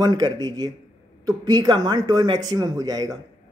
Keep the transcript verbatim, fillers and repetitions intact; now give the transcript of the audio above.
One कर दीजिए तो पी का मान टॉय मैक्सिमम हो जाएगा।